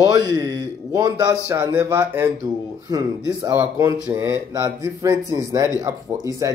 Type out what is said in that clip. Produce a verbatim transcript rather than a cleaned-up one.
Boy, wonders shall never end o. Hmm, this our country, eh, na different things na dey happen for inside.